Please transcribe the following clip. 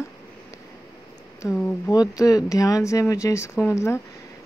तो बहुत ध्यान से मुझे इसको मतलब।